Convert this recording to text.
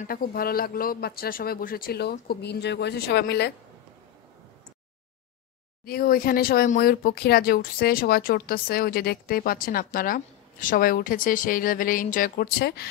খুব ভালো লাগলো, বাচ্চারা সবাই বসেছিল, খুব এনজয় করেছে সবাই মিলে। দিয়ে ওইখানে সবাই ময়ূর পক্ষীরাজে উঠছে, সবাই চড়তেছে, ওই যে দেখতেই পাচ্ছেন আপনারা, সবাই উঠেছে, সেই লেভেলে এনজয় করছে।